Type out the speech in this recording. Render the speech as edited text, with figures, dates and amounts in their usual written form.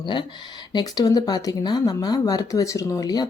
Next வந்து பார்த்திங்கன்னா நம்ம வறுத்து வச்சுருந்தோம் இல்லையா?